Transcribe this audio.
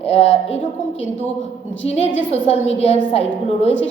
এরকম কিন্তু চীনের যে সোশ্যাল মিডিয়ার সাইটগুলো রয়েছে।